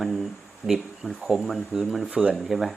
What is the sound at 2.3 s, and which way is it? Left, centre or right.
Speech, centre.